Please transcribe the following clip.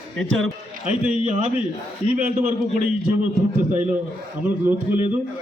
ఇచ్చారు. అయితే ఈ హామీ ఈ వేళ వరకు కూడా ఈ జీవో పూర్తి స్థాయిలో అమలుకు నోచుకోలేదు.